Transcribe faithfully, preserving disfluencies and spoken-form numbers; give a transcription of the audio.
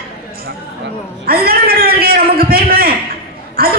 அதுதானே நடுவர்களே நமக்கு பெருமை. அது.